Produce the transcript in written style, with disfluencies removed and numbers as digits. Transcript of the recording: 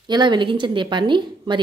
ఇలా వెలిగించిన దీపాన్ని మరి.